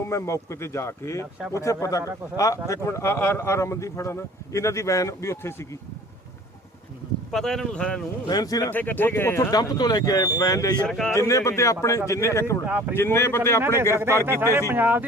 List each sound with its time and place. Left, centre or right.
0.1 s speech: left
7.3 s speech: centre
8.3 s speech: left
8.7 s speech: left
9.5 s speech: left
10.8 s speech: centre
11.1 s speech: left
12.6 s speech: right
12.9 s speech: left
14.3 s speech: right